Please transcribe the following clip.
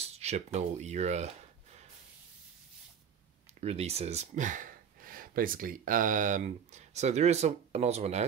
Chibnall era releases, basically. So there is another one out.